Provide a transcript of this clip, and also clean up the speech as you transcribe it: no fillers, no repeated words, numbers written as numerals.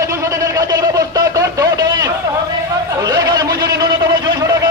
200 দিনের কাজের ব্যবস্থা করতে হবে। রেগার মজুরি ন্যূনতম 600 টাকা।